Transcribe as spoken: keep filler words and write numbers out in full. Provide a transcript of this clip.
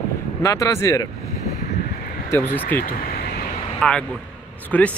Na traseira temos o escrito água escurecida.